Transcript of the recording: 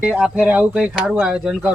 આ ફેરે આવું કંઈક સારું આયોજન કરો.